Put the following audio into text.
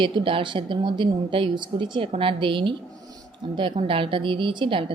যেহেতু ডাল সেদ্ধের মধ্যে নুনটা ইউজ করেছি, এখন আর দেইনি, তো এখন ডালটা দিয়ে দিয়েছি। ডালটা।